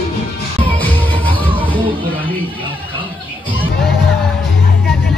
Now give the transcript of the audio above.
वो पुराने यादगार की।